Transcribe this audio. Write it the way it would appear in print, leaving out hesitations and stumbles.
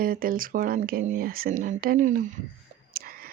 తెలుసుకోవడానికి ఏం చేస్తానంటే నేను.